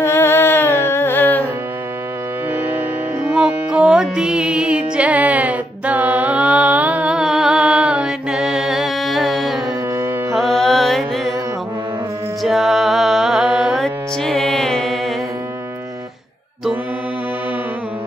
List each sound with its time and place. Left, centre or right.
0.0 s music: left
3.3 s music: centre
12.4 s music: centre
13.8 s music: centre